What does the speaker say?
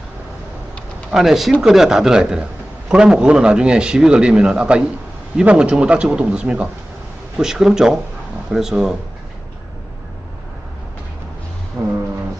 안에 싱크대가 다 들어가 있더래요. 그러면 그거는 나중에 시비 걸리면은 아까 위반 건축물 딱지 붙으면 어떻습니까? 그거 시끄럽죠? 그래서.